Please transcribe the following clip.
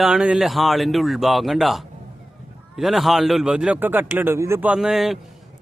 ഇതാണ് ഇതിന്റെ ഹാളിന്റെ ഉൾഭാഗം കണ്ടാ. ഇതാണ് ഹാളിന്റെ ഉൾഭാഗം. ഇതിലൊക്കെ കട്ടിലിടും. ഇതിപ്പോൾ അന്ന്